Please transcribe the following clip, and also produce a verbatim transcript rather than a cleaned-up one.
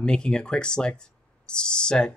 making a quick select set